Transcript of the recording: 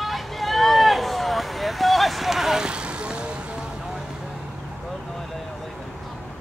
Yes! Nice one! 12, 19, I'll leave it.